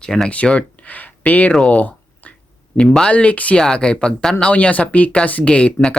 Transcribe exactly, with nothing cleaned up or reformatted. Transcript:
Siya nag-short. Pero nimbalik siya kay pagtan-aw niya sa Pikas Gate naka.